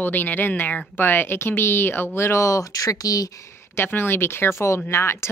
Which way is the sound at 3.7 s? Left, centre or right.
Left.